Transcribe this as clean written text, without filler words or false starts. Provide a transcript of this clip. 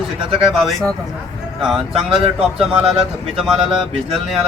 त्याचा काय भाव आहे? 7,000. हा, आणि चांगला जर टॉपचा माल आला, थप्पीचा माल आला, भिजलेला नाही आला.